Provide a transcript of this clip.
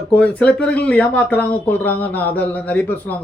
சில பேர்கள் ஏமாத்துறாங்க, கொள்றாங்க. நான் அதெல்லாம் நிறைய பேர் சொல்லுவாங்க.